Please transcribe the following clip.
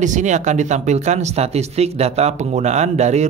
Di sini akan ditampilkan statistik data penggunaan dari